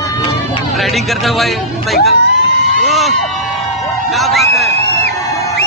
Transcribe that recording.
Riding करता हुआ cycle, ओ क्या बात है।